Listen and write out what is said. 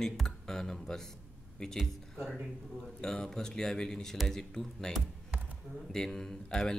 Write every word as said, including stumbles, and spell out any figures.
Unique uh, numbers, which is current input वरती. uh, firstly I will initialize it to nine. Then I will.